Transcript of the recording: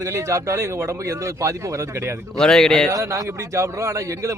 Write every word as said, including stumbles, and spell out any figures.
சாப்பிட்டாலும் எங்க உடம்புக்கு எந்த ஒரு பாதிப்பும் வர்றது கிடையாது. வரது கிடையாது. அதனால நாங்க இப்படி சாப்பிடுறோம். ஆனா எங்களை.